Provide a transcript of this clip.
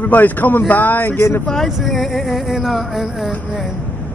Everybody's coming by and getting bites and.